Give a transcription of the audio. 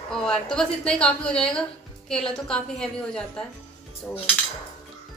और तो बस इतना ही काफ़ी हो जाएगा, केला तो काफ़ी हैवी हो जाता है। तो।